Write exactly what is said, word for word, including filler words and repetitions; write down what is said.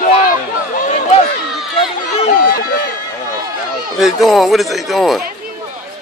What are they doing? What is they doing?